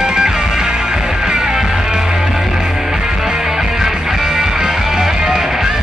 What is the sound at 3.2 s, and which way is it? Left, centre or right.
Music, centre.